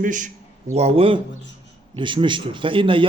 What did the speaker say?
Vav'ı düşmüştür. Fe inne.